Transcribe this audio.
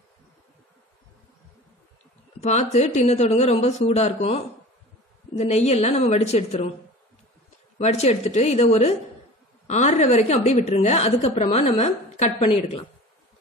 பார்த்து டின்னை தொடுங்க, ரொம்ப சூடாக இருக்கும். இந்த நெய்யெல்லாம் நம்ம வடித்து எடுத்துருவோம். வடித்து எடுத்துட்டு இதை ஒரு ஆறுற வரைக்கும் அப்படியே விட்டுருங்க. அதுக்கப்புறமா நம்ம கட் பண்ணி எடுக்கலாம்.